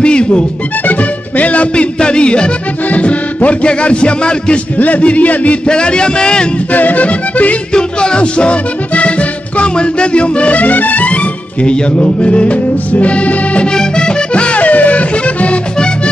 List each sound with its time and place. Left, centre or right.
0.0 s music: centre
6.7 s music: left